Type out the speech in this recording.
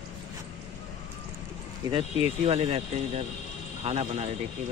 इधर पीएसी वाले रहते हैं, इधर खाना बना रहे। देखिए।